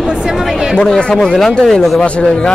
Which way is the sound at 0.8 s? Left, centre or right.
Left.